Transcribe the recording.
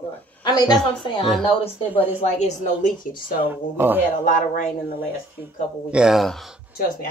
I mean, that's what I'm saying. I noticed it, but it's like it's no leakage. So when we had a lot of rain in the last few couple weeks. Yeah. Trust me,